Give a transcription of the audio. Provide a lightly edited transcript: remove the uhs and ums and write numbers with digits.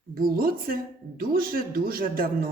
Було це дуже-дуже давно.